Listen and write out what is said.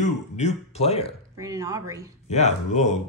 New player. Brandon Aubrey. Yeah, a little.